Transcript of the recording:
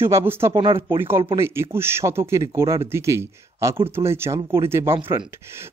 ব্যবস্থাপনার পরিকল্পনায় 21 শতকের গোড়ার দিকেই আগরতলায় চালু করে দেয় বামফ্রন্ট।